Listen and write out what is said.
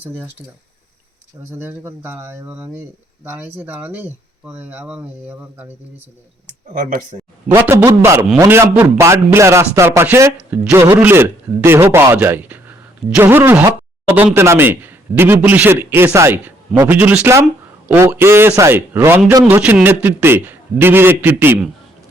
চলে আসছিলাম। এবার চলে আসে দাঁড়া, এবার আমি দাঁড়াইছি, দাঁড়ালি পরে আবার মেরে আবার গাড়ি দিয়ে চলে আসি। আবার বাড়ছে। গত বুধবার মনিরামপুর বাটবিলা রাস্তার পাশে জহুরুলের দেহ পাওয়া যায়। জহুরুল হত্যা তদন্তে নামে ডিবি পুলিশের এসআই মফিজুল ইসলাম ও এএসআই রঞ্জন ঘোষের নেতৃত্বে ডিবির একটি টিম।